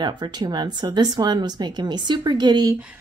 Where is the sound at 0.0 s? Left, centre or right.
Right.